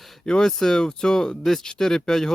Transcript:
І ось в цю десь 4-5